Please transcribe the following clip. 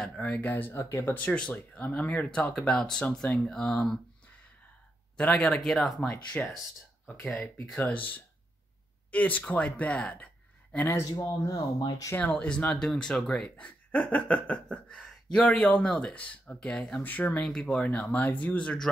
Alright, guys. Okay, but seriously, I'm here to talk about something that I gotta get off my chest, okay? Because it's quite bad. And as you all know, my channel is not doing so great. You already all know this, okay? I'm sure many people already know. My views are dropping.